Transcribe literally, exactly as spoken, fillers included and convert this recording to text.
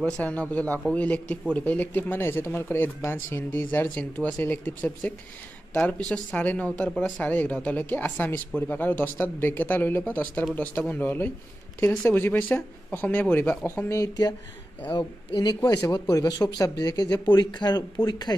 পৰা চাৰে ন বজালৈ আকৌ ইলেক্টিভ পঢ়িবা। ইলেক্টিভ মানে হৈছে তোমালোকৰ এডভান্স হিন্দী, যাৰ যোনটো আছে ইলেক্টিভ ছাবজেক্ট। তাৰপিছত চাৰে নটাৰ পৰা চাৰে এঘাৰটালৈকে আছামিজ পঢ়িবা আৰু দহটাত ব্ৰেক এটা লৈ ল'বা, দহটাৰ পৰা দহটা পোন্ধৰলৈ। ঠিক আছে, বুজি পাইছা? অসমীয়া পঢ়িবা। অসমীয়া এতিয়া এনেকুৱা হিচাপত পঢ়িবা চব ছাবজেক্টে যে পৰীক্ষাৰ পৰীক্ষা।